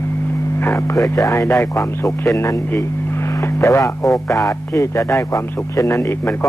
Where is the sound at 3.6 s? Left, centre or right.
Left.